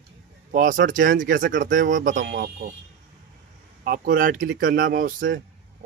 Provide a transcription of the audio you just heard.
Password change कैसे करते हैं वो बताऊँगा आपको। आपको राइट क्लिक करना है माउस से।